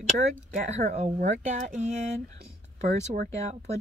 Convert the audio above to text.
Girl got her a workout in. First workout for